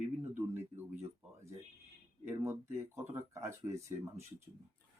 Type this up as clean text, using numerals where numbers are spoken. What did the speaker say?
বিভিন্ন দুর্নীতির অভিযোগ পাওয়া যায়, এর মধ্যে কতটা কাজ হয়েছে মানুষের জন্য?